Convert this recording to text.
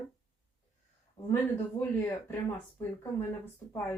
В мене доволі пряма спинка, в мене виступають.